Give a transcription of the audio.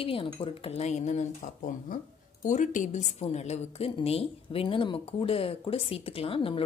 தேவையான பொருட்கள்லாம் என்னென்னு பார்ப்போமா. 1 டேபிள் ஸ்பூன் அளவுக்கு நெய் வேணால் நம்ம கூட கூட சேர்த்துக்கலாம். நம்மளோட.